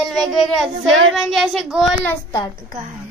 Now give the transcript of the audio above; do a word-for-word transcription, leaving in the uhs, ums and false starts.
वेगवेगळे सेल म्हणजे असे गोल असतात. काय?